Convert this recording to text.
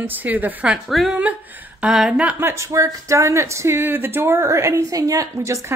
To the front room. Not much work done to the door or anything yet. We just kind